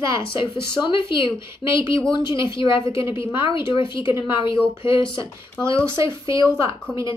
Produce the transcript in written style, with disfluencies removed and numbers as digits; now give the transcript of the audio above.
There. So for some of you, maybe wondering if you're ever going to be married or if you're going to marry your person. Well, I also feel that coming in.